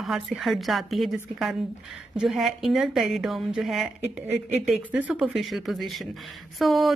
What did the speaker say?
बाहर से हट जाती है, जिसके कारण जो है इनर पेरिडर्म जो है it takes the superficial position. So.